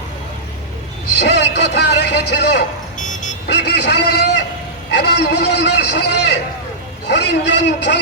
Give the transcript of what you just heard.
সেই কথা রেখেছিল। ব্রিটিশ আমলে এবং মুঘলদের সময়ে হরিজন।